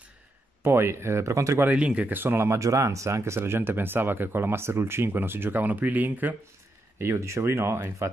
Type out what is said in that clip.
Poi, per quanto riguarda i link, che sono la maggioranza, anche se la gente pensava che con la Master Rule 5 non si giocavano più i link, e io dicevo di no, e infatti.